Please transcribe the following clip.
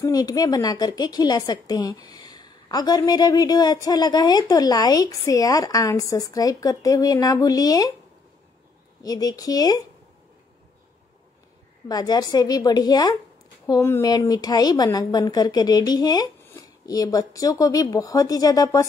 Minute में बना करके खिला सकते हैं। अगर मेरा वीडियो अच्छा लगा है तो like, share and subscribe करते हुए ना भूलिए। ये देखिए, बाजार से भी बढ़िया होममेड मिठाई बन करके रेडी है। ये बच्चों को भी बहुत ही ज़्यादा पसंद।